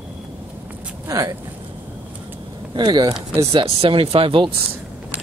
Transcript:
Alright. There we go. This is at 75 volts.